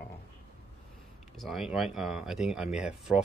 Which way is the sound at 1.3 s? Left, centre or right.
Centre.